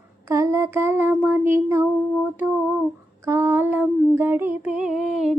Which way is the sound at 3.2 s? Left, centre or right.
Centre.